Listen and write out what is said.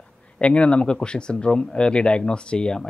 എങ്ങനെ നമുക്ക് Cushing syndrome early diagnose ചെയ്യാം?